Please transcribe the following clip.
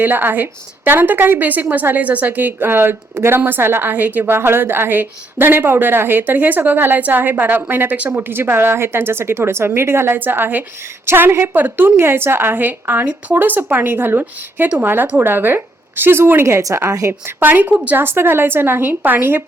आहे. त्यानंतर काही बेसिक मसाले जसं की गरम मसाला आहे किंवा हळद आहे, धणे पावडर आहे, तर हे सगळं घालायचं आहे. 12 महिन्यापेक्षा मोठी जी बाळं आहेत त्यांच्यासाठी थोडंसं मीठ घालायचं आहे. छान हे परतून घ्यायचं आहे आणि थोडंसं पाणी घालून हे तुम्हाला थोडा वेळ शिजवून घ्यायचं आहे. पाणी खूप जास्त घालायचं नाही, पाणी हे.